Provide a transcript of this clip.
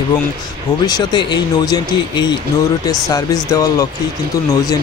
এবং ভবিষ্যতে এই নৌযানটি এই নৌরুটে সার্ভিস দেওয়ার লক্ষ্যেই কিন্তু নৌযানটি।